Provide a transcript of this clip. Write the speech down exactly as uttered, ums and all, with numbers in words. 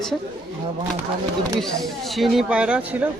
দু পিস চিনি পায়রা ছিল।